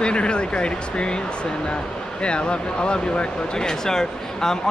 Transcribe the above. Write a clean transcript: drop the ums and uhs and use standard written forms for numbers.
Been a really great experience, and yeah, I love your work, Logic. Okay, so on